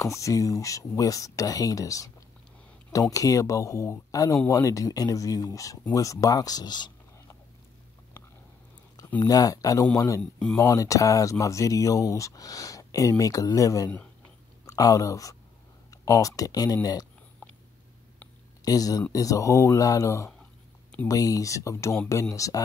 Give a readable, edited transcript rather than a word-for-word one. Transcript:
confused with the haters. Don't care about who. I don't want to do interviews with boxers. I don't want to monetize my videos and make a living off the internet. Is a whole lot of ways of doing business.